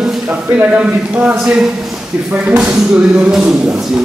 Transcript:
Appena cambi base, che fai questo subito ti torno sopra. Sì.